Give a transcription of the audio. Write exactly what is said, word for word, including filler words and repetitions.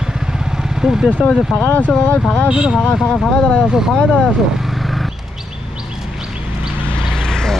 খুব চেষ্টা হয়েছে। ফাঁকা আসো কাকা, ফাঁকা আসো না, ফাঁকা ফাঁকা ফাঁকা দাঁড়ায় আসো, ফাঁকা দাঁড়ায় আসো।